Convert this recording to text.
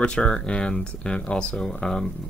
Curvature and also